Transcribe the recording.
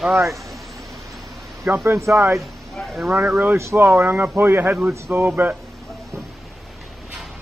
All right, jump inside and run it really slow, and I'm gonna pull your head loose a little bit.